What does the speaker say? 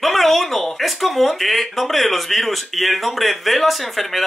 Número 1. Es común que el nombre de los virus y el nombre de las enfermedades